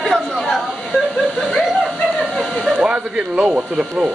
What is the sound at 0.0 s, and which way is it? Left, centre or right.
Chatter, centre.